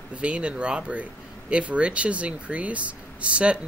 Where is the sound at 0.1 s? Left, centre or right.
Centre.